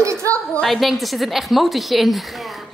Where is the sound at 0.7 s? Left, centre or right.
Centre.